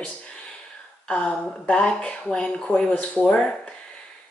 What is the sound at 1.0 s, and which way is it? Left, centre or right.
Speech, centre.